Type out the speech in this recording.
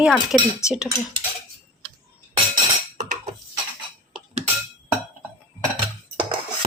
আটকে দিচ্ছি এটাকে।